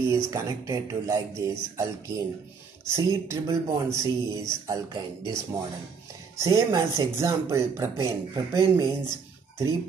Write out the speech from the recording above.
Is connected to like this alkene. C triple bond C is alkyne, this model. Same as example propane. Propane means 3.